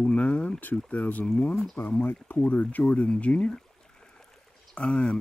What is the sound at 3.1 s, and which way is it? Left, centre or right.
Speech, left.